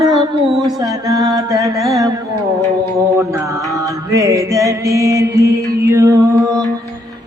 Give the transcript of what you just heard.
சனாதனமோ நால் வேத நெறியோ.